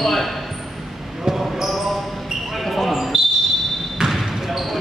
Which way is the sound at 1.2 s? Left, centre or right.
Centre.